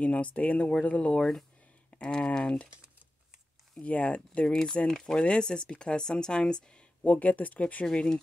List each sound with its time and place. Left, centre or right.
0.0 s speech: left
3.8 s speech: left
4.5 s speech: left
7.1 s speech: left
7.8 s speech: centre